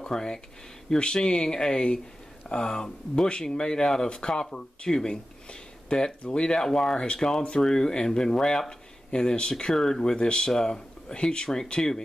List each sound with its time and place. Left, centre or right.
0.0 s speech: centre